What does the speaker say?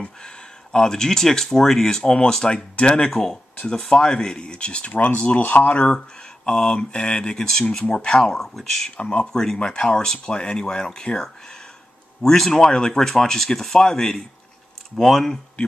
The GTX 480 is almost identical to the 580. It just runs a little hotter, and it consumes more power, which I'm upgrading my power supply anyway. I don't care. Reason why you're like, Rich, why don't you just get the 580? One, the